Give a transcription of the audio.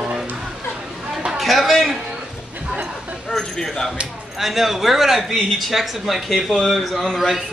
Kevin! Where would you be without me? I know, where would I be? He checks if my capos are on the right.